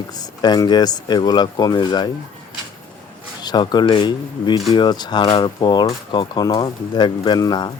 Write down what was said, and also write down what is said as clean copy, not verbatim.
Engage এগুলা কমে যায়। সকলেই ভিডিও ছাড়ার পর কখনো দেখবেন না।